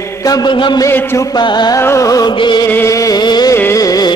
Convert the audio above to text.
कब हमें छुपाओगे?